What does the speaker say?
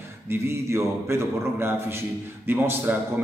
Di video pedopornografici dimostra come